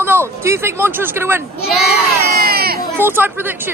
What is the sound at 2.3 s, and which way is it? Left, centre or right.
Baby cry, right.